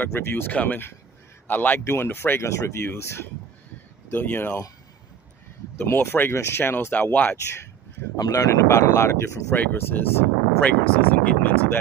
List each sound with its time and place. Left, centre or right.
0.1 s speech: left
4.1 s speech: left
5.8 s speech: left
8.2 s speech: left